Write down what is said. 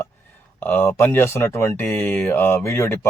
పనిచేస్తున్నటువంటి video department.